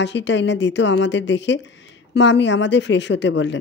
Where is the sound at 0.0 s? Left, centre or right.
Left.